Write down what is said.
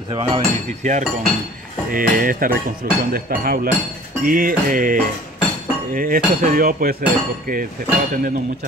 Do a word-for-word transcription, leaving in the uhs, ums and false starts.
Se van a beneficiar con eh, esta reconstrucción de estas aulas y eh, esto se dio pues eh, porque se estaba atendiendo muchas